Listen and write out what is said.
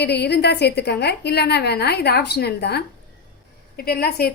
இது இருந்தால் சேர்த்துக்கோங்க, இல்லைன்னா வேணாம், இது ஆப்ஷனல் தான். இதெல்லாம் சேர்த்து.